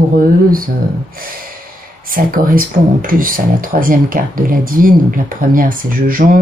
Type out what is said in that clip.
Amoureuse. Ça correspond en plus à la troisième carte de la divine. Donc la première, c'est Je jongle.